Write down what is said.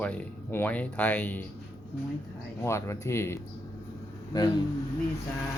หวยไทย หวยไทย งวดวันที่ 1 เมษา